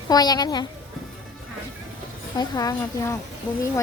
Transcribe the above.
หอยยังกันแฮะ หอยค้างมาพี่น้องบ่มีหอย